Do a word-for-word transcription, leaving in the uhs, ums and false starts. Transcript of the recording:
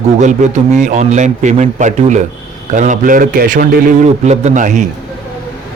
Google पे तुम्ही online payment पाठवलं, कारण आपल्याकडे cash on delivery उपलब्ध नाही.